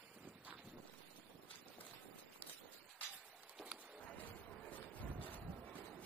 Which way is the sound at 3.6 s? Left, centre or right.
Right.